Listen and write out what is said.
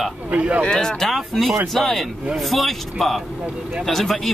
Das darf nicht sein. Furchtbar. Da sind wir.